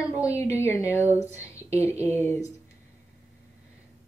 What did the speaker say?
Remember, when you do your nails, it is